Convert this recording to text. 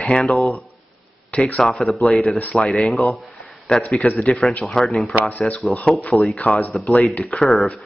Handle takes off of the blade at a slight angle. That's because the differential hardening process will hopefully cause the blade to curve.